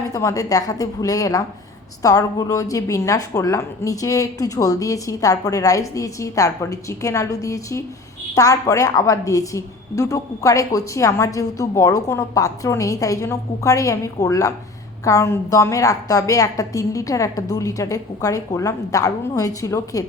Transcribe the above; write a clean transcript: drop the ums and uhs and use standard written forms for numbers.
আমি তোমাদের দেখাতে ভুলে গেলাম স্তরগুলো যে বিন্যাস করলাম, নিচে একটু ঝোল দিয়েছি, তারপরে রাইস দিয়েছি, তারপরে চিকেন আলু দিয়েছি, তারপরে আবার দিয়েছি। দুটো কুকারে করছি, আমার যেহেতু বড় কোনো পাত্র নেই তাই জন্য কুকারেই আমি করলাম, কারণ দমে রাখতে হবে। একটা 3 লিটার একটা 2 লিটারের কুকারে করলাম, দারুণ হয়েছিল খেতে।